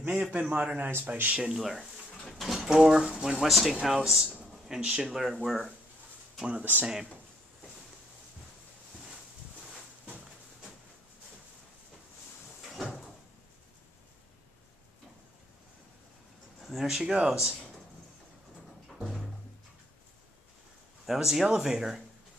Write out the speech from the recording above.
It may have been modernized by Schindler, or when Westinghouse and Schindler were one of the same. And there she goes. That was the elevator.